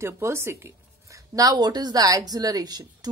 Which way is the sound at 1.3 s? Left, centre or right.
Right.